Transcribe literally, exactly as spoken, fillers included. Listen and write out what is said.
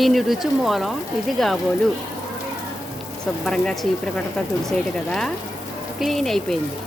దీని రుచి మూలం ఇది కాబోలు. శుభ్రంగా చీపురు కట్టతో తుడిసేయడు కదా, క్లీన్ అయిపోయింది.